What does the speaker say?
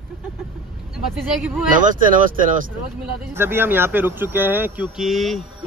भतीजे की बुआ। नमस्ते नमस्ते नमस्ते। रोज मिला। अभी हम यहाँ पे रुक चुके हैं क्योंकि।